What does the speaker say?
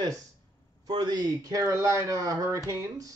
For the Carolina Hurricanes.